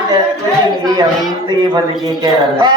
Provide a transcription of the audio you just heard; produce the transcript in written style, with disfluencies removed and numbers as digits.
Tinggi, yang tinggi pada.